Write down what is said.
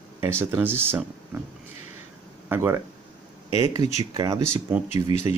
Essa transição, né? Agora, é criticado esse ponto de vista de